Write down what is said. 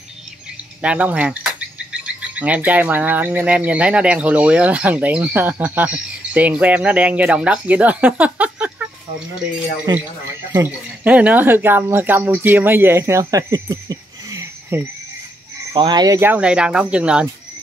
Đang đóng hàng. Em trai mà anh em nhìn thấy nó đen thù lùi đó, thằng tiện tiền của em nó đen như đồng đất vậy đó. Hôm nó đi đâu đi nó nào cắt quần này. Nó Campuchia mới về thôi. Còn hai đứa cháu đây đang đóng chân nền.